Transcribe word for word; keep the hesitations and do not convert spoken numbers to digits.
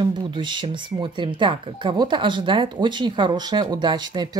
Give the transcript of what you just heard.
Будущем смотрим. Так, кого-то ожидает очень хорошая, удачная.